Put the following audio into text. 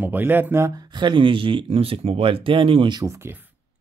موبايلاتنا. خلينا نيجي نمسك موبايل تاني ونشوف كيف.